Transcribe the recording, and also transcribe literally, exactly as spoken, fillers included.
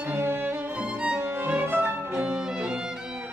(no speech)